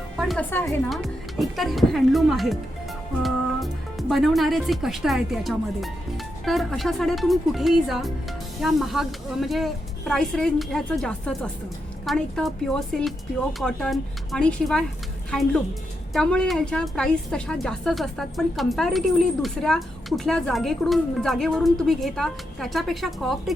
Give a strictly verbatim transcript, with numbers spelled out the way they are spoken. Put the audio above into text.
पण कसं आहे ना, एकतर हे हँडलूम आहेत, अं, बनवणाऱ्याचे कष्ट आहेत याच्यामध्ये. तर अशा साड्या तुम्ही कुठेही जा, ह्या महाग, म्हणजे प्राईस रेंज ह्याचं जास्तच असतं, कारण एक तर pure silk, pure cotton आणि शिवाय हँडलूम, त्यामुळे ह्याच्या प्राईस तशा जास्तच असतात. पण कम्पॅरेटिव्हली दुसऱ्या कुठल्या जागेकडून जागेवरून तुम्ही घेता त्याच्यापेक्षा कॉप.